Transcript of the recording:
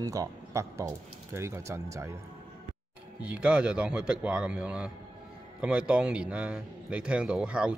國北部嘅呢個鎮仔啦。而家就當佢壁畫咁樣啦。咁喺當年呢，你聽到敲。